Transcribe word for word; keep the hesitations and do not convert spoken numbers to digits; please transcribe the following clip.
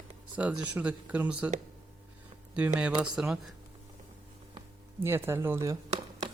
Sadece şuradaki kırmızı düğmeye bastırmak yeterli oluyor.